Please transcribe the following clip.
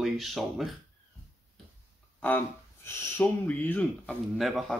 Glazed salt nic. And for some reason, I've never had.